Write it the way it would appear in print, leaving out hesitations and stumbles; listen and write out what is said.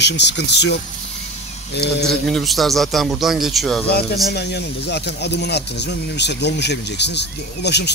Ulaşım sıkıntısı yok. Direkt minibüsler zaten buradan geçiyor abi. Zaten hemen yanında. Zaten adımını attınız mı minibüse, dolmuşa bineceksiniz. Ulaşım.